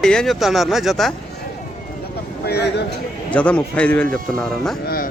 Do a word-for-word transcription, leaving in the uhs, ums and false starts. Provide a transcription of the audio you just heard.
ఏం చెప్తున్నారన్నా జత? జత ముప్పై ఐదు వేలు చెప్తున్నారన్న.